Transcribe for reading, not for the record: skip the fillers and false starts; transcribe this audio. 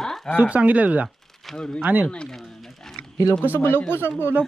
Soup सांगितलं तुझा अनिल. हे लवकर संपव, लवकर संपव, लवकर.